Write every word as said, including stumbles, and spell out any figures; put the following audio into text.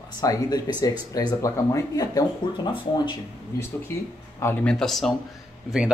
A saída de P C I Express da placa-mãe e até um curto na fonte, visto que a alimentação vem da